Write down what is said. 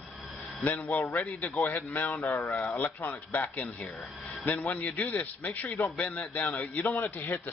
Then we're ready to go ahead and mount our electronics back in here. Then when you do this, make sure you don't bend that down. You don't want it to hit the